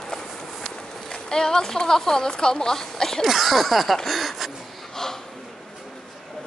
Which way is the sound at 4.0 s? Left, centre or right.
Centre.